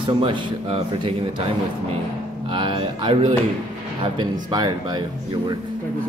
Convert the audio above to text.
So much for taking the time with me. I really have been inspired by your work.